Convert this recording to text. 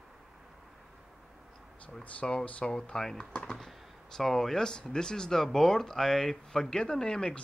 So it's so tiny. So yes, this is the board. I forget the name.